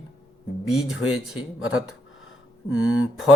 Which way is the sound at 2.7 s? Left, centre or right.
Left.